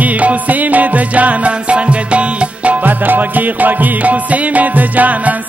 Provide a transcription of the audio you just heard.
کوڅې مې د جانان څنګه دي، بد خوږې خوږې کوڅې مې د جانان.